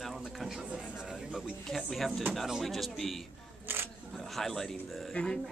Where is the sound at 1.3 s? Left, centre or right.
Centre.